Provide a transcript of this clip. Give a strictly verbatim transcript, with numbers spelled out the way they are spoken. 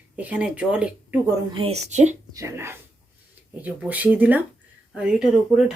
এখানে জল একটু গরম হয়ে এসছে, চলো এই যে বসিয়ে দিলাম। আর এটার উপরে।